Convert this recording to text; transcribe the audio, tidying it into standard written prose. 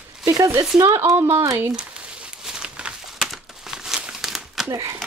Because it's not all mine. There.